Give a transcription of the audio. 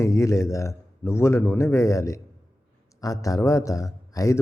నెయ్యి లేదా నువ్వుల నూనె వేయాలి. ఆ తర్వాత 5.